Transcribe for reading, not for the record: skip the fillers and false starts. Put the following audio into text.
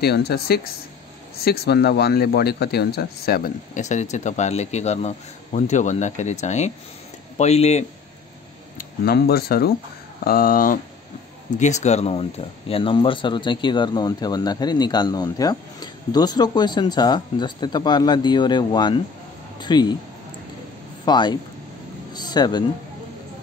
हुन्छ? 6। 6 भन्दा 1ले बढी कति हुन्छ? 7। यसरी चाहिँ तपाईहरुले के गर्नु हुन्थ्यो भन्दाखेरि चाहिँ पहिले नम्बर्सहरू गेस गर्नुहुन्थ्यो या नम्बर्सहरू चाहिँ के गर्नुहुन्थ्यो भन्दाखेरि निकाल्नुहुन्थ्यो। दोस्रो क्वेसन छ, जस्तै तपाईहरुलाई दियो रे 1 3 5 7।